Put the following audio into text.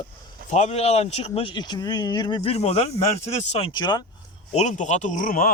Fabrikadan çıkmış 2021 model Mercedes sanki lan. Oğlum tokatı vururum ha.